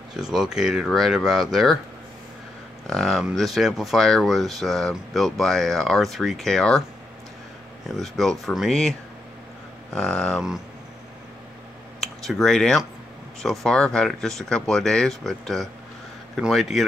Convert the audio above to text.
Which is located right about there. This amplifier was built by R3KR. It was built for me. It's a great amp so far. I've had it just a couple of days, but couldn't wait to get